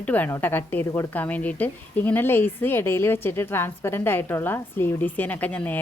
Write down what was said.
വേണം കേട്ടോ കട്ട് ചെയ്ത് കൊടുക്കാൻ വേണ്ടിയിട്ട്. ഇങ്ങനെ ലേസ് ഇടയിൽ വെച്ചിട്ട് ട്രാൻസ്പെറന്റ് ആയിട്ടുള്ള സ്ലീവ് ഡിസൈനൊക്കെ ഞാൻ.